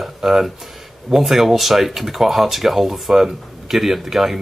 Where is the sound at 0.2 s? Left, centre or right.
Centre.